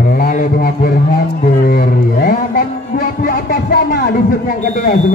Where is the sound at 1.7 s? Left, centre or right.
Left.